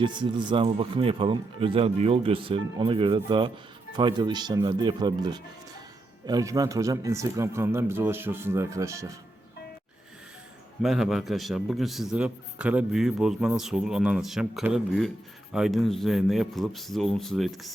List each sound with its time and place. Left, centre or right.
0.0 s speech: centre
10.8 s a man's voice: centre